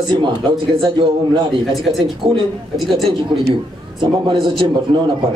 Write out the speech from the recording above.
Zima la utekelezaji wa huu mradi katika tenki kule juu, sambamba na hizo chemba tunaona pale.